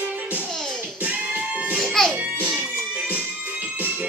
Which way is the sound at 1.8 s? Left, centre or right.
Centre.